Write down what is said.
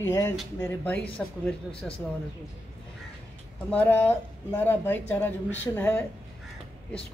हैं मेरे भाई, सबको मेरी तरफ से अस्सलाम वालेकुम। हमारा नारा भाईचारा जो मिशन है, इसको।